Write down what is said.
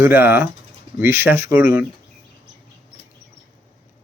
বন্ধুরা, বিশ্বাস করুন।